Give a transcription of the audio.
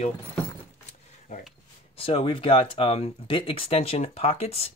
All right. So we've got bit extension pockets.